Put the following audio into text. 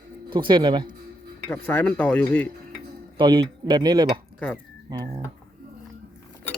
ทุกเส้นเลยไหม กับสายมันต่ออยู่พี่ ต่ออยู่แบบนี้เลยบอก ครับ อ๋อ